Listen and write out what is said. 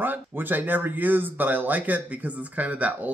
Front, which I never use, but I like it because it's kind of that old